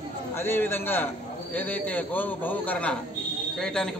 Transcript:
అదేవిధంగా ఏదైతే గోవు బహుకరణ చేయటానికి.